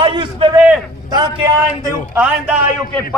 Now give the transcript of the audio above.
مایوس بہ بے، تانکہ آئندہ آیوکیں۔